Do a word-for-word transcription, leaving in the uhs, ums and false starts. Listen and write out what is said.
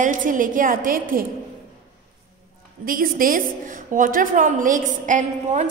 से लेके आते थे। These days water from lakes and ponds.